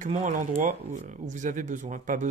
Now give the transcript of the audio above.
À l'endroit où vous avez besoin. Pas besoin.